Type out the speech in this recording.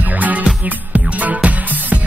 (no speech)